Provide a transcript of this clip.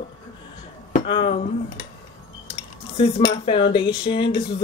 This is my foundation. This was